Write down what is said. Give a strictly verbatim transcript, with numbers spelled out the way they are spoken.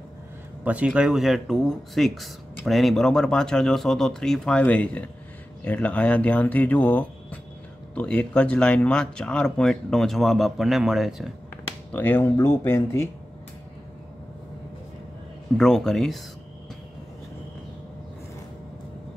પછી કયું છે? ટુ સિક્સ, પણ એની બરોબર પાછળ જોશો તો થ્રી ફાઇવ એ છે. એટલે અહીંયા ધ્યાનથી જુઓ તો એક જ લાઇનમાં ચાર પોઈન્ટનો જવાબ આપણને મળે છે. તો એ હું બ્લુ પેનથી ડ્રો કરીશ.